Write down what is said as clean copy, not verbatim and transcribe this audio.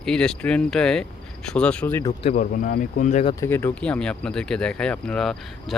এই রেস্টুরেন্টটায় সোজাসুজি ঢুকতে পারবো না, আমি কোন জায়গা থেকে ঢুকি আমি আপনাদেরকে দেখাই। আপনারা।